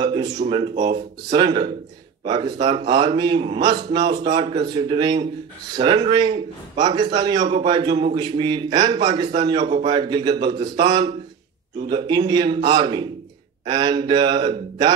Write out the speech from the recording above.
Instrument of surrender. Pakistan Army must now start considering surrendering Pakistani occupied Jammu Kashmir and Pakistani occupied Gilgit Baltistan to the Indian Army. And that